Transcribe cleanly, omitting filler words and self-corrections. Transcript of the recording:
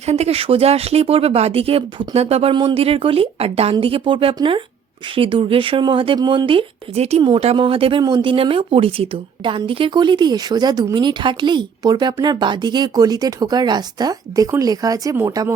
এখান থেকে সোজা আসলেই পড়বে বাঁদিকে ভূতনাথ বাবার মন্দিরের গলি, আর ডান দিকে পড়বে আপনার শ্রী দুর্গেশ্বর মহাদেব মন্দির, যেটি মোটা মহাদেবের মন্দির নামেও পরিচিত। ডান দিকের গলি দিয়ে সোজা 2 মিনিট হাঁটলেই পড়বে আপনার বাঁদিকের গলিতে ঢোকার রাস্তা। দেখুন লেখা আছে মোটা।